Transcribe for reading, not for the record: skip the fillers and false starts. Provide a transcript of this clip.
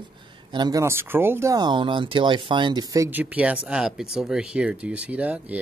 And I'm gonna scroll down until I find the FakeGPS app. It's over here. Do you see that?